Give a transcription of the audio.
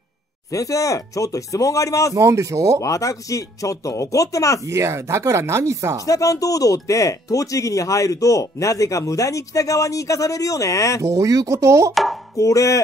先生、ちょっと質問があります。何でしょう？私、ちょっと怒ってます。いや、だから何さ。北関東道って、栃木に入ると、なぜか無駄に北側に行かされるよね。どういうこと？これ。